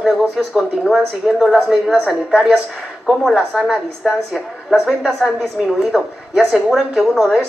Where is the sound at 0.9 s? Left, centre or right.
Centre.